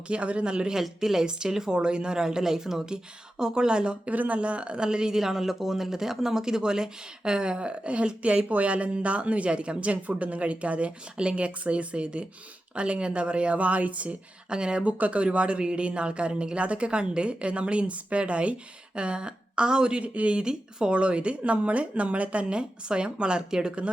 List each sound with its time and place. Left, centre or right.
0.1 s speech: right
0.8 s speech: centre
4.1 s speech: right
4.4 s speech: right
14.5 s speech: right
14.8 s speech: right; by 20.9 s centre
20.9 s speech: right